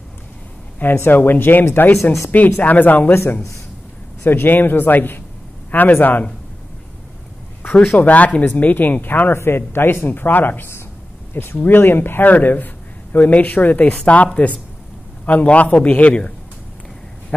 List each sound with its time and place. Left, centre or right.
0.9 s speech: left
2.3 s a man's voice: left
4.2 s a man's voice: left
8.0 s a man's voice: left
8.3 s speech: centre
8.5 s a man's voice: left
9.3 s a man's voice: left